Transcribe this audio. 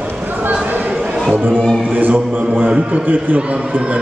On demande les hommes moins 82 kg qui ont gagné.